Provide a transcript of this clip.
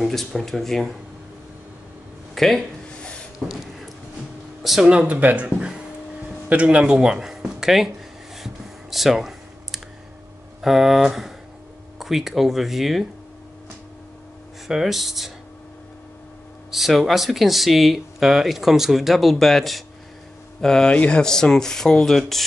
This point of view. Okay, so now the bedroom. Bedroom number one. Okay, so quick overview first. So as you can see, it comes with double bed. You have some folded